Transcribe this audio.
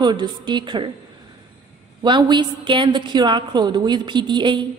Code sticker. When we scan the QR code with PDA,